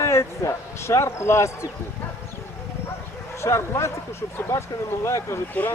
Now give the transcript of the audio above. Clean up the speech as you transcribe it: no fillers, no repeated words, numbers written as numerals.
Шар пластику. Шар пластику, щоб собачка не могла, я кажу, поранити.